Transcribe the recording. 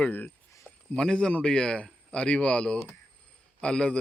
மனிதனுடைய அறிவாலோ அல்லது.